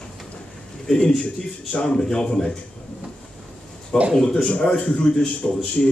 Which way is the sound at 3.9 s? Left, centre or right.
Centre.